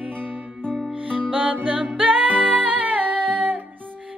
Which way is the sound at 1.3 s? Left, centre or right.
Right.